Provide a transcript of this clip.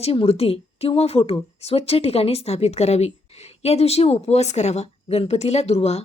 मूर्ती किंवा फोटो स्वच्छ ठिकाणी स्थापित करावी. या दिवशी उपवास करावा. गणपतीला दुर्वा.